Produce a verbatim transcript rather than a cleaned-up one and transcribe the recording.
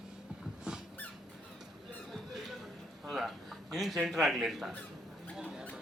ಹೌದಾ? ನಿನಗೆ ಸೆಂಟ್ರ್ ಆಗಲಿ ಅಂತ.